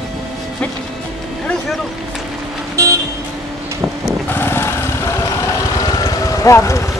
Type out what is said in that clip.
હેડો શેરો.